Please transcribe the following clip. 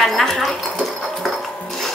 กันนะคะ